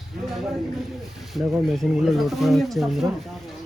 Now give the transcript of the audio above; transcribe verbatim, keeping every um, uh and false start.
দেখো মেশিনগুলো লোড করা হচ্ছে বন্ধুরা।